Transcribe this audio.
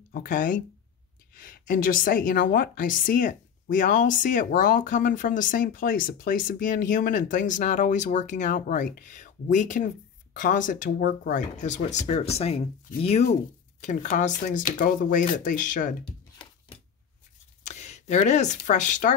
Okay? And just say, you know what? I see it. We all see it. We're all coming from the same place, a place of being human and things not always working out right. We can cause it to work right, is what Spirit's saying. You can cause things to go the way that they should. There it is, fresh start.